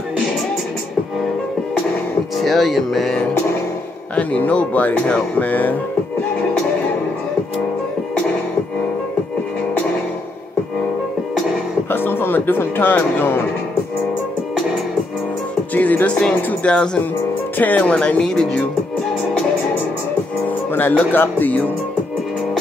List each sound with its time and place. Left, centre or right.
2.3 s speech: centre
4.1 s speech: left
11.9 s a sound: left
15.7 s speech: left
16.6 s speech: centre
17.6 s speech: left
20.4 s speech: left